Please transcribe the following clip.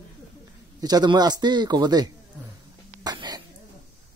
Icha to moi aste kobo de. Amen.